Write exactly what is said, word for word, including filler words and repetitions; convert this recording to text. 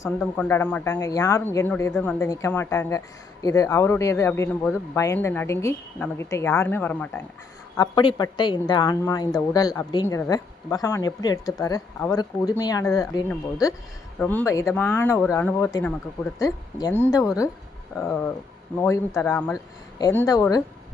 சொந்தம் கொண்டாட மாட்டாங்க, யாரும் என்னுடையதுன்னு வந்து நிற்க மாட்டாங்க, இது அவருடையது அப்படின்னும் போது பயந்து நடுங்கி நம்மக்கிட்ட யாருமே வரமாட்டாங்க. அப்படிப்பட்ட இந்த ஆன்மா, இந்த உடல் அப்படிங்கிறத பகவான் எப்படி எடுத்துப்பார்? அவருக்கு உரிமையானது அப்படின்னும் போது ரொம்ப இதமான ஒரு அனுபவத்தை நமக்கு கொடுத்து எந்த ஒரு நோயும் தராமல், எந்த ஒரு